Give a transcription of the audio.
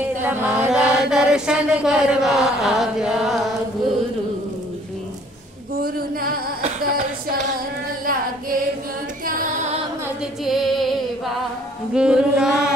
તમારા દર્શન કરવા આવ્યા ગુરુજી. ગુરુના દર્શન લાગે મીઠા મધ જેવા. ગુરુના.